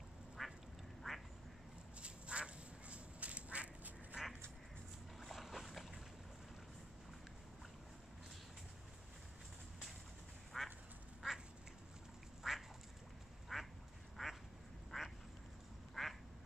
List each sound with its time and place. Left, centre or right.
0.4 s duck: centre
1.0 s quack: centre
2.0 s duck: right
5.2 s boat: centre
10.5 s duck: centre
12.4 s quack: centre